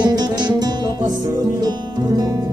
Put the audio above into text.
Qué ternura, pasión y locura.